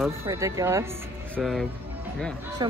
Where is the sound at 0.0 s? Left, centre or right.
Centre.